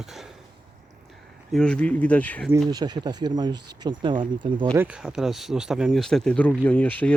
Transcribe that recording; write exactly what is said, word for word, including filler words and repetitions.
Już widać w międzyczasie ta firma już sprzątnęła mi ten worek, a teraz zostawiam niestety drugi, oni jeszcze